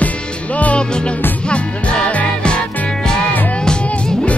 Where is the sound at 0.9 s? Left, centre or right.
Left.